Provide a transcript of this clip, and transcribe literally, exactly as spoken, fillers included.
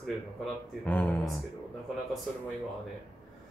れるのかなっていうのは思いますけど、なかなかそれも今はね。